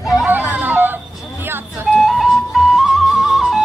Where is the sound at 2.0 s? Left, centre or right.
Centre.